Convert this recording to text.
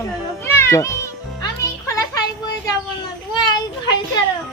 না, আমি এই খোলা শাড়ি পরে যাবো না, তুমি এই ঘরে চলো।